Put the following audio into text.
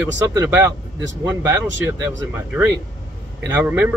It was something about this one battleship that was in my dream. And I remember.